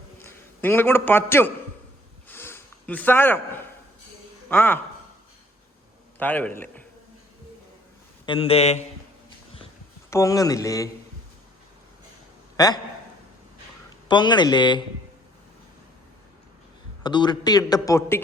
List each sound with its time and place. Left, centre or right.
0.2 s a man's voice: centre
2.3 s a sound: centre
4.4 s speech: centre
6.1 s a man's voice: centre
8.3 s speech: centre
10.1 s speech: centre
12.5 s a man's voice: centre
14.1 s speech: centre
17.0 s speech: centre